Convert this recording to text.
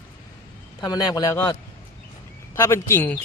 ถ้ามันแนบกันแล้วก็ ถ้าเป็นกิ่ง